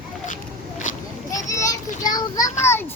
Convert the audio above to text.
Kediler kucağımıza mı alacağız?